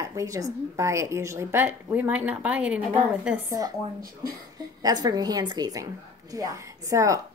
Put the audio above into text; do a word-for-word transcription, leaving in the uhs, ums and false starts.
We just mm-hmm. buy it usually, but we might not buy it anymore with this. The orange. That's from your hand squeezing. Yeah. So.